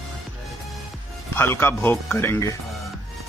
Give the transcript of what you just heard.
फल का भोग करेंगे।